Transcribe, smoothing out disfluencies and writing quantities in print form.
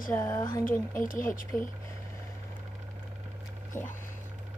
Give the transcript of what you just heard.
180 HP. Yeah.